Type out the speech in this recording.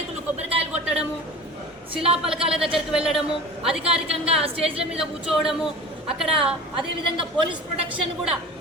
కొబ్బరికాయలు కొట్టడము, శిలాఫలకాల దగ్గరికి వెళ్ళడము, అధికారికంగా స్టేజ్ల మీద కూర్చోవడము, అక్కడ అదేవిధంగా పోలీస్ ప్రొటెక్షన్ కూడా.